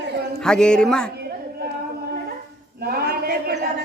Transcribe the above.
ಹಾಗೆ ಇರಿಮ್ಮ.